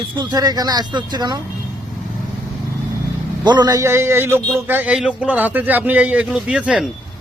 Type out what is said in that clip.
School ছেড়ে এখানে আসতে হচ্ছে কেন বলুন? এই লোকগুলোর হাতে যে আপনি এগুলো দিয়েছেন।